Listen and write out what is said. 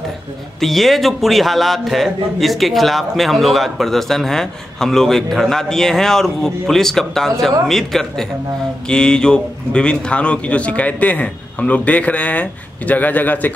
है। तो ये जो पूरी हालात है, इसके खिलाफ में हम लोग आज प्रदर्शन है, हम लोग एक धरना दिए हैं और वो पुलिस कप्तान से हम उम्मीद करते हैं कि जो विभिन्न थानों की जो शिकायतें हैं, हम लोग देख रहे हैं कि जगह जगह से।